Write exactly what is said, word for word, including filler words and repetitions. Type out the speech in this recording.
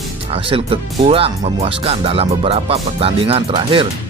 Hasil kurang memuaskan dalam beberapa pertandingan terakhir.